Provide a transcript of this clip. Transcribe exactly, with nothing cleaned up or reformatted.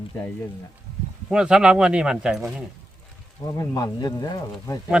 ใจอยุ่นน่ะ งวดสำหรับงวดนี้มั่นใจบ่ที่นี่ ว่ามันมันอยุ่นแล้วไม่ใจ